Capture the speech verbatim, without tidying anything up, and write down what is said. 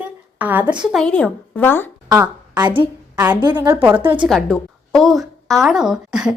ആദർശ നൈനയോ, വാ. ആ ആന്റി, ആന്റിയെ ഞങ്ങൾ പുറത്തു വെച്ച് കണ്ടു. ഓ ആണോ?